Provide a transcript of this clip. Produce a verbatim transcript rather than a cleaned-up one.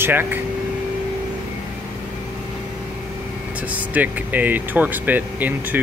Check to stick a Torx bit into.